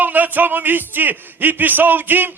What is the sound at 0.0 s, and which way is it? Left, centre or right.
A man's voice, right.